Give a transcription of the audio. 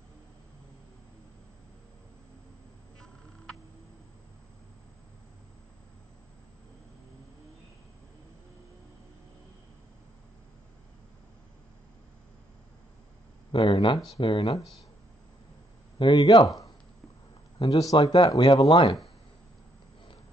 Very nice, very nice. There you go. And just like that, we have a lion.